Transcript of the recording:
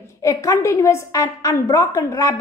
A continuous and unbroken